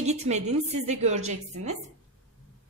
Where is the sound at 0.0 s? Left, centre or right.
Centre.